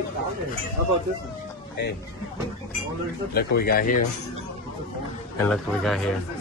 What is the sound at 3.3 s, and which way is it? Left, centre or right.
Speech, left.